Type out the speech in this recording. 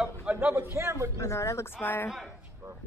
Another camera. Oh no, that looks fire.